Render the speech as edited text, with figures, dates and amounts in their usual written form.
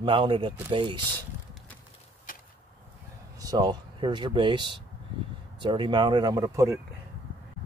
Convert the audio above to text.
Mounted at the base. So here's your base. It's already mounted. I'm going to put it.